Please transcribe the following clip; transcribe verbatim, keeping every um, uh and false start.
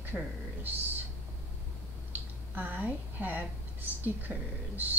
Stickers. I have stickers.